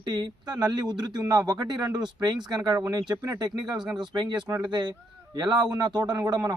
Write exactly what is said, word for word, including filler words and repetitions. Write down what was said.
నల్లి ఉధృతి ఉన్న ఒకటి రెండు స్ప్రేయింగ్స్ కనుక నేను చెప్పిన టెక్నికల్స్ కనుక స్ప్రేయింగ్ చేసుకున్నట్లయితే ఎలా ఉన్న తోటను కూడా మనం.